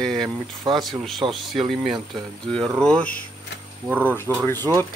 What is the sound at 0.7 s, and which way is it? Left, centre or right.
Speech, centre.